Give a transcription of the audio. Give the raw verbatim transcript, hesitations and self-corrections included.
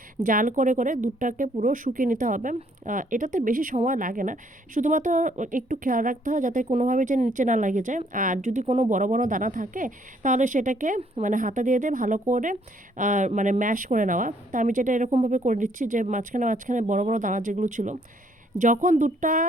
জাল করে করে দুধটাকে পুরো শুকিয়ে নিতে হবে। এটাতে বেশি সময় লাগে না, শুধুমাত্র একটু খেয়াল রাখতে হয় যাতে কোনোভাবে যে নিচে না লাগে যায়। আর যদি কোনো বড় বড় দানা থাকে তাহলে সেটাকে মানে হাতা দিয়ে দিয়ে ভালো করে মানে ম্যাশ করে নেওয়া। তা আমি যেটা এরকমভাবে করে নিচ্ছি যে মাঝখানে মাঝখানে বড় বড় দানা যেগুলো ছিল, যখন দুধটা।